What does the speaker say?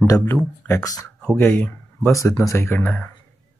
WX हो गया ये, बस इतना सही करना है।